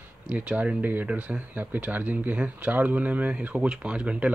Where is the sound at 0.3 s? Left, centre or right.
Centre.